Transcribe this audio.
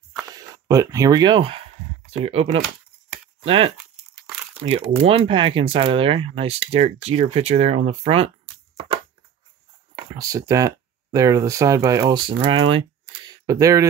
But here we go. So you open up that. You get one pack inside of there. Nice Derek Jeter picture there on the front. I'll sit that there to the side by Austin Riley. But there it